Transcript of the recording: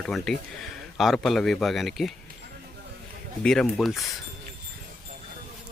అటువంటి ఆరుపల్ల విభాగానికి బీరం బుల్స్.